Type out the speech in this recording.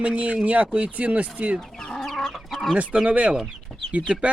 Мені ніякої цінності не становило. І тепер.